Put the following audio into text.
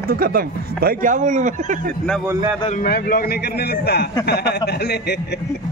तो खत्म भाई, क्या बोलूं मैं? इतना बोलने आता तो मैं ब्लॉग नहीं करने लगता।